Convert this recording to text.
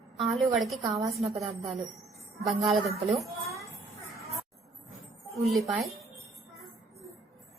ఆలు వడకి కావాల్సిన పదార్థాలు: బంగాళదుంపలు, ఉల్లిపాయ.